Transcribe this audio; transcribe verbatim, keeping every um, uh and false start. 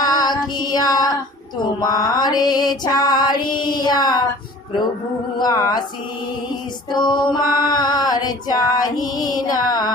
রাখিয়া তোমারে ছাড়িয়া, প্রভু আশিস তোমার চাহি না।